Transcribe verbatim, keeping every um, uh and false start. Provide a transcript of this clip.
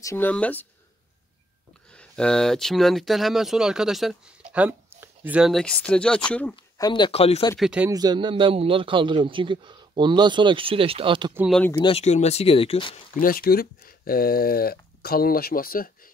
Çimlenmez. Ee, çimlendikten hemen sonra arkadaşlar hem üzerindeki streci açıyorum hem de kalorifer peteğin üzerinden ben bunları kaldırıyorum. Çünkü ondan sonraki süreçte artık bunların güneş görmesi gerekiyor. Güneş görüp e, kalınlaşması.